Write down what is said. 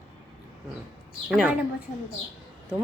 হুম, নাও। আমার পছন্দ।